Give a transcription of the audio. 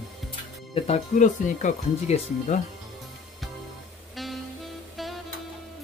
이제 다 끓었으니까 건지겠습니다.